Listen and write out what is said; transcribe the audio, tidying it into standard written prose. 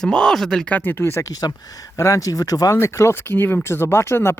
Może delikatnie tu jest jakiś tam rancik wyczuwalny. Klocki nie wiem, czy zobaczę. Na